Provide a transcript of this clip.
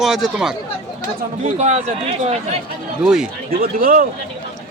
আছে তোমার? দুই। দিব দিব।